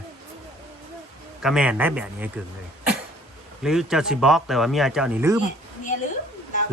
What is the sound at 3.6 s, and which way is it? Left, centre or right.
A man's voice, centre.